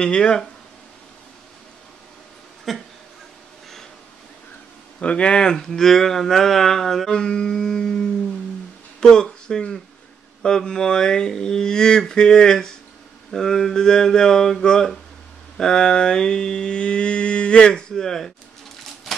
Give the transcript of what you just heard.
Here. We're going to do another unboxing of my UPS that I got yesterday.